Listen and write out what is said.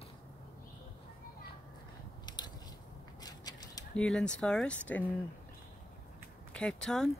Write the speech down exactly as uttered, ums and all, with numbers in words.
Newlands Forest in Cape Town.